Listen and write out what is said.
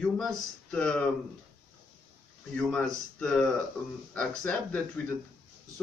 You must accept that with the